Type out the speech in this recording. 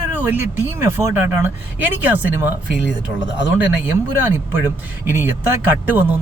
ഒരു വലിയ ടീം എഫേർട്ടായിട്ടാണ് എനിക്ക് ആ സിനിമ ഫീൽ ചെയ്തിട്ടുള്ളത്. അതുകൊണ്ട് തന്നെ എമ്പുരാൻ ഇപ്പോഴും ഇനി എത്ര കട്ട് വന്നു.